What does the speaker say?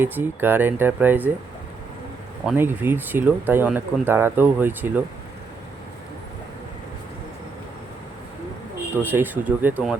গেছি কার এন্টারপ্রাইজে। অনেক ভিড় ছিল, তাই অনেকক্ষণ দাঁড়াতেও হয়েছিল। তো সেই সুযোগে তোমার।